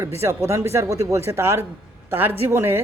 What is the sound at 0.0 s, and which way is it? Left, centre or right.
Speech, right.